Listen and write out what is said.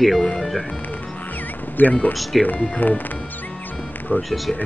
Steel those animals. We haven't got steel, we can't process it.